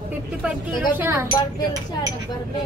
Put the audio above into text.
55 kilos siya. Nagbarbell siya, nagbarbell.